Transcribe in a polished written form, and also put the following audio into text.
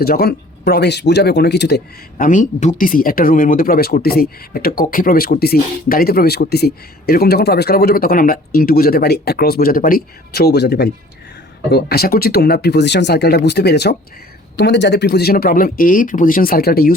যখন প্রবেশ বোঝাবে কোনো কিছুতে, আমি ঢুকতেছি, একটা রুমের মধ্যে প্রবেশ করতেছি, একটা কক্ষে প্রবেশ করতেছি, গাড়িতে প্রবেশ করতেছি, এরকম যখন প্রবেশ করা বোঝাবে তখন আমরা ইনটু বোঝাতে পারি, অ্যাক্রস বোঝাতে পারি, থ্রো বোঝাতে পারি। তো আশা করছি তোমরা প্রিপোজিশন সার্কেলটা বুঝতে পেরেছো। তোমাদের যাদের প্রিপোজিশনের প্রবলেম, এই প্রিপোজিশন সার্কেলটা ইউজ।